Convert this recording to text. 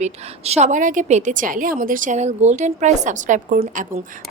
সবার আগে পেতে চাইলে আমাদের channel golden price subscribe করুন এবং